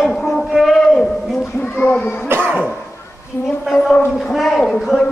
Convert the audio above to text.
ព្រោះគេមានឈាមជ័រជាខ្មែរ គេមានបេះដូងជាខ្មែរ គេឃើញ។